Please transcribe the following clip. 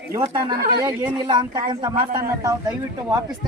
ಇವತ್ತ ನನ್ನ ಕೈಯಾಗ ಏನಿಲ್ಲ ಅಂತಕ್ಕಂಥ ಮಾತನ್ನ ತಾವು ದಯವಿಟ್ಟು ವಾಪಸ್.